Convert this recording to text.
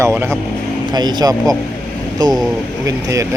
ก่านะครับ ใครชอบพวก ตู้วินเทจ